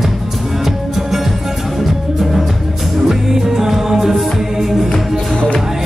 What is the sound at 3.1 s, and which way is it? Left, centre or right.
Music, centre.